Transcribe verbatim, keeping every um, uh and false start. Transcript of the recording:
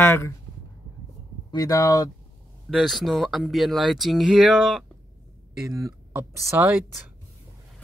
Without, there's no ambient lighting here in upside.